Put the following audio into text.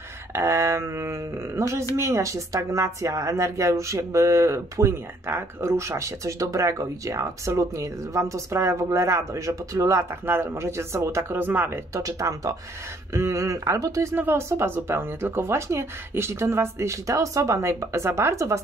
No, że zmienia się stagnacja, energia już jakby płynie, tak? Rusza się, coś dobrego idzie, absolutnie. Wam to sprawia w ogóle radość, że po tylu latach nadal możecie ze sobą tak rozmawiać, to czy tamto. Albo to jest nowa osoba zupełnie, tylko właśnie jeśli ta osoba za bardzo was